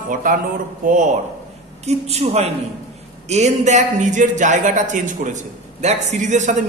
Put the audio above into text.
ঘটানোর পর কিচ্ছু হয়নি। এন দেখ নিজের জায়গাটা চেঞ্জ করেছে, দেখ সিরিজের সাথে।